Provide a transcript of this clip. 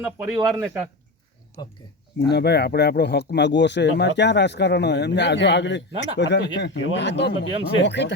પરિવારને કાંક. મુનાભાઈ, આપણે આપણો હક માગવો છે, એમાં ક્યાં રાજકારણ હોય? એમને આજે આગળ ના ના, આ તો એક કહેવાનો મતલબ એમ છે.